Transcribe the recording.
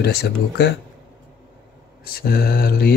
Sudah saya buka. Saya lihat.